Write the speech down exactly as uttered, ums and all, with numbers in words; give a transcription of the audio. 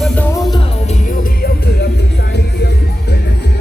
น้องเอาเดียวเดียวเกือบใจเดียว